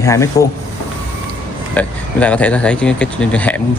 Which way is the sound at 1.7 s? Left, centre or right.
Centre.